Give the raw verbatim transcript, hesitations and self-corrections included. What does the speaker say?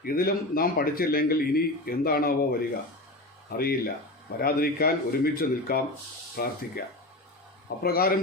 ഇതിലും നാം പഠിച്ചില്ലെങ്കിൽ ഇനി എന്താണാവോ വരിക, അറിയില്ല. വരാതിരിക്കാൻ ഒരുമിച്ച് നിൽക്കാം, പ്രാർത്ഥിക്കാം. അപ്രകാരം.